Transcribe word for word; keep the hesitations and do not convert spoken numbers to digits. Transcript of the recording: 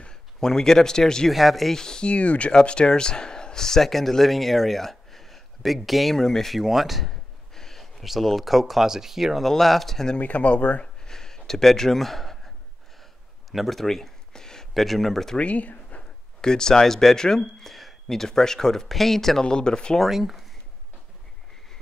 When we get upstairs, you have a huge upstairs second living area. A big game room if you want. There's a little coat closet here on the left, and then we come over to bedroom number three. Bedroom number three, good size bedroom. Needs a fresh coat of paint and a little bit of flooring.